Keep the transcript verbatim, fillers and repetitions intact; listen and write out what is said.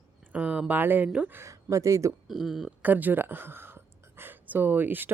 ಬಾಳೆಹಣ್ಣು ಮತ್ತು ಇದು ಖರ್ಜೂರ. ಸೊ ಇಷ್ಟು.